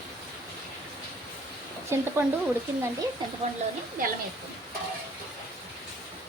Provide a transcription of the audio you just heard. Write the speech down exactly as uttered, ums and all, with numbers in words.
చింతపండు ఉడికిందండి. చింతపండులోని బెల్లం వేసుకుందాం.